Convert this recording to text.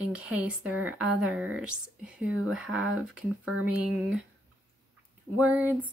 In case there are others who have confirming words.